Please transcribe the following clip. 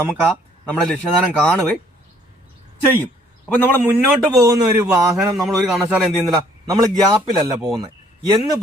നമുക്ക് ആ നമ്മുടെ ലക്ഷ്യസ്ഥാനം കാണുകയും ചെയ്യും. അപ്പൊ നമ്മൾ മുന്നോട്ട് പോകുന്ന ഒരു വാഹനം നമ്മൾ ഒരു കാരണവശാലും എന്ത് ചെയ്യുന്നില്ല, നമ്മൾ ഗ്യാപ്പിലല്ല പോകുന്നത് എന്ന്.